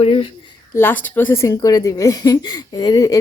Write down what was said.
Last processing করে দিবে।